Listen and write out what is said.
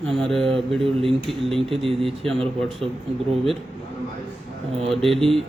আমার ভিডিওর লিঙ্কটি দিয়ে দিয়েছি আমার হোয়াটসঅ্যাপ গ্রুপের। ডেলি।